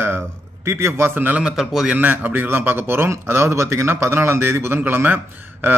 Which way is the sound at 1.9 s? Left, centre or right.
Right.